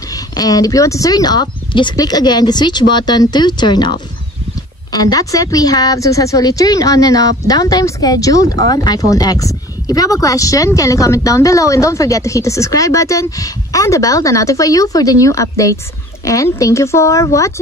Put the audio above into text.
And if you want to turn off, just click again the switch button to turn off. And that's it. We have successfully turned on and off downtime scheduled on iPhone X. If you have a question, kindly comment down below and don't forget to hit the subscribe button and the bell to notify you for the new updates. And thank you for watching.